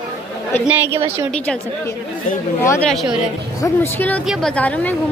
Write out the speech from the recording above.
इतना है कि बस चोटी चल सकती है। बहुत रश हो रहा है, बहुत मुश्किल होती है बाज़ारों में घूमना।